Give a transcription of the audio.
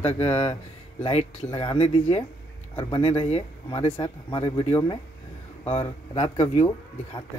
तक लाइट लगाने दीजिए और बने रहिए हमारे साथ हमारे वीडियो में, और रात का व्यू दिखाते हैं।